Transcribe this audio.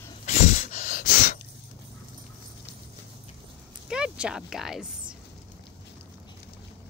Good job, guys.